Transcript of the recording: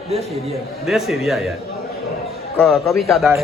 દેશી રહ્યા. દેશી રહ્યા યાર. કવિતા દાર.